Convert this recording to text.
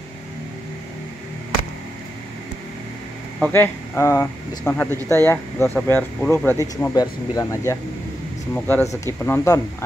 Oke, diskon 1 juta ya, nggak usah bayar 10, berarti cuma bayar 9 aja. Semoga rezeki penonton.